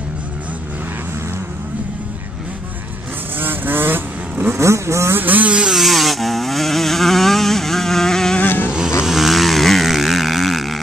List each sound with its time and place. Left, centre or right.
3.3 s vehicle: right
5.1 s vehicle: right
5.7 s vehicle: centre
8.5 s vehicle: left
9.0 s vehicle: centre